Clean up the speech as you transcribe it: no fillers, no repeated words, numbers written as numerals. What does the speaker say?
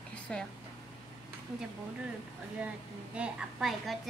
됐어요. 이제 물을 버려야 되는데 아빠 이거.